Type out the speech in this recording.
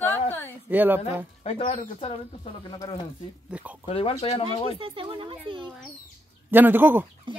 Y la Ahí te va a rescatar ahorita, solo que no cargo en sí. De coco. Pero igual todavía no me voy. ¿Ya no es de coco?